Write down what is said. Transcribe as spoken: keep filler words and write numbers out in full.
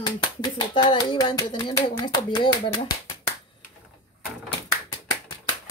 Disfrutar ahí, va entreteniéndose con estos videos, ¿verdad?